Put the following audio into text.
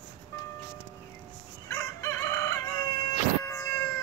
(no speech)